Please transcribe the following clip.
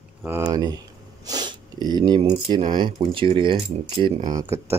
Ha, ni. Ini mungkin punca dia mungkin kertas.